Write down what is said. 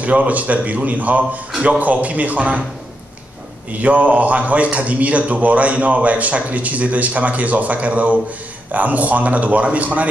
و چه در بیرون، این‌ها یا کاپی می‌خوانن یا آهنگ‌های قدیمی را دوباره اینا و یک شکل چیزی درش کمک اضافه کرده و همون خواندن دوباره می‌خوانن.